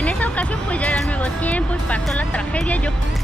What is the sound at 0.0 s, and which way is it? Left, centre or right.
Music, left.